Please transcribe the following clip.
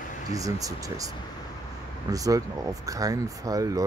Die sind zu testen. Und es sollten auch auf keinen Fall Leute